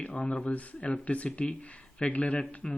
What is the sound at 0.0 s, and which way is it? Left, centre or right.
Speech, left.